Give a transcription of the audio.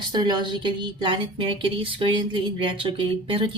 Astrologically, planet Mercury is currently in retrograde, pero